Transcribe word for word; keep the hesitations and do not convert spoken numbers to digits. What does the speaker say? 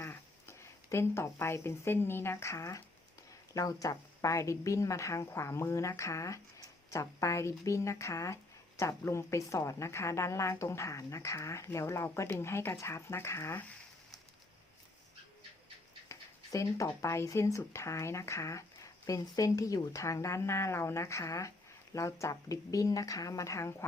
เส้นต่อไปเป็นเส้นนี้นะคะ เราจับปลายริบบิ้นมาทางขวามือนะคะ จับปลายริบบิ้นนะคะ จับลงไปสอดนะคะ ด้านล่างตรงฐานนะคะ แล้วเราก็ดึงให้กระชับนะคะ เส้นต่อไปเส้นสุดท้ายนะคะ เป็นเส้นที่อยู่ทางด้านหน้าเรานะคะ เราจับริบบิ้นนะคะมาทางขวา